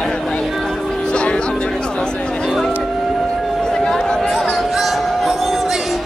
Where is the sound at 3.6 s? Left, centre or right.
Centre.